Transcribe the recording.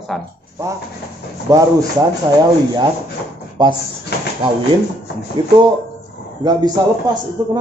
Pak, barusan saya lihat pas kawin itu nggak bisa lepas, itu kenapa?